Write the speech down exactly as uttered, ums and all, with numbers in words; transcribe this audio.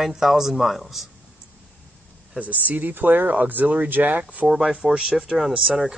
thousand miles. Has a C D player, auxiliary jack, four by four shifter on the center